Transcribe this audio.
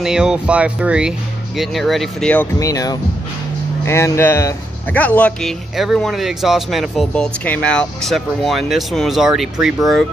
The old 5.3, getting it ready for the El Camino. And I got lucky. Every one of the exhaust manifold bolts came out except for one. This one was already pre-broke.